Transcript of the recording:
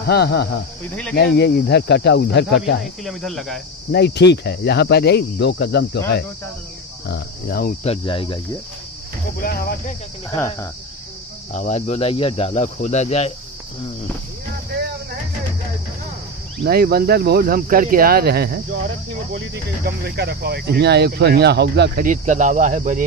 हाँ हाँ हाँ, तो इधर ही लगे? नहीं, ये इधर कटा उधर कटा है, इसीलिए हम इधर लगाए। नहीं ठीक है, यहाँ पर एक दो कदम तो है। हाँ, यहाँ उतर जाएगा ये। तो बुला आवाज दें क्या? हाँ हाँ, आवाज़ बुलाइए, डाला खोला जाए। नहीं, बंदर बहुत हम करके आ रहे हैं। जो औरत थी वो बोली थी कि गम लेकर रखवा। यहाँ एक तो यहाँ हौदा खरीद कर लावा है बड़े।